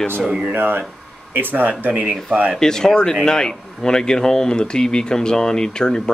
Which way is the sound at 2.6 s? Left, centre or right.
Centre.